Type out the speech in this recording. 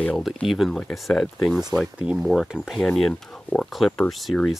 Even, like I said, things like the Mora Companion or Clipper series.